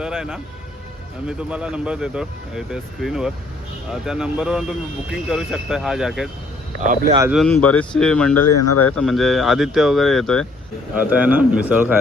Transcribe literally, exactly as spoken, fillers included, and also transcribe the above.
तर आहे ना, मी तुम्हाला नंबर देतो इथे स्क्रीनवर, त्या नंबरवरून तुम्ही बुकिंग करू शकता हा जॅकेट. आपली अजून बरीचशी मंडळी येणार आहेत, म्हणजे आदित्य वगैरे येतोय. आता आहे ना मिसळ खायला.